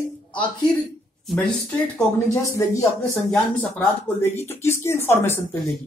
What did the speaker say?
आखिर magistrate cognizance लेगी, अपने संज्ञान में इस अपराध को लेगी, तो किसके इंफॉर्मेशन पे लेगी?